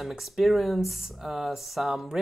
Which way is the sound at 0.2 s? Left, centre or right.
Centre.